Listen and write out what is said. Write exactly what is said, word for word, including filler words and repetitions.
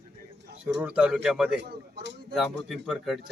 शिरूर तालुक्यामध्ये जांभूळ पिंपरखेडच्या.